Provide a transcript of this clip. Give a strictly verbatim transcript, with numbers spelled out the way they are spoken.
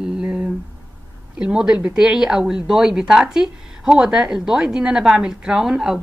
الموديل بتاعي أو ال die بتاعتي. هو ده ال die دي، ان أنا بعمل crown أو.